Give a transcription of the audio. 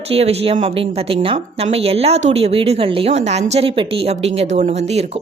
பற்றிய விஷயம் அப்படின்னு பார்த்தீங்கன்னா, நம்ம எல்லாத்துடைய வீடுகள்லையும் அந்த அஞ்சரை பெட்டி அப்படிங்கிறது ஒன்று வந்து இருக்கும்.